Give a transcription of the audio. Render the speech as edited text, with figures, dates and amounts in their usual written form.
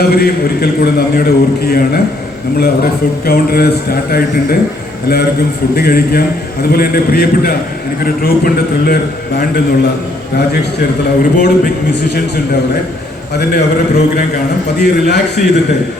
എല്ലാവരെയും ഒരിക്കൽ കൂടെ നന്ദിയോടെ ഓർക്കുകയാണ്. നമ്മൾ അവിടെ ഫുഡ് കൗണ്ടർ സ്റ്റാർട്ടായിട്ടുണ്ട്. എല്ലാവർക്കും ഫുഡ് കഴിക്കാം. അതുപോലെ എന്റെ പ്രിയപ്പെട്ട എനിക്കൊരു ട്രൂപ്പുണ്ട്, ത്രില്ലർ ബാൻഡ് എന്നുള്ള രാജേഷ് ചേർത്തല, ഒരുപാട് ബിഗ് മ്യൂസിഷ്യൻസ് ഉണ്ട് അവിടെ. അതിന്റെ അവരുടെ പ്രോഗ്രാം കാണാം. പതിയെ റിലാക്സ് ചെയ്തിട്ട്.